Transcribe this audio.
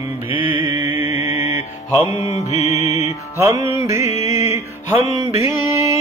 भी हम भी हम भी हम भी।